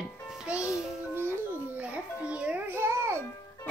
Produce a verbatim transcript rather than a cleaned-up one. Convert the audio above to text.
Baby, lift your head.